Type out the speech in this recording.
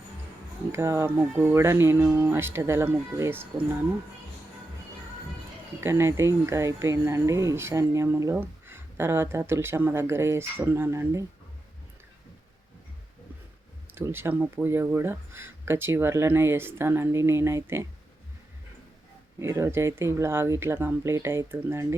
ఇంకా ముగ్గు కూడా నేను అష్టదళ ముగ్గు వేసుకున్నాను. ఇక్కడనైతే ఇంకా అయిపోయిందండి ఈశాన్యములో. తర్వాత తులసమ్మ దగ్గర వేస్తున్నానండి. తులసమ్మ పూజ కూడా ఒక చివర్లోనే చేస్తానండి నేనైతే. ఈరోజైతే ఈ వ్లాగ్ ఇట్లా కంప్లీట్ అవుతుందండి.